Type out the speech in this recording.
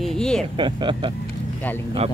Year. Galing din.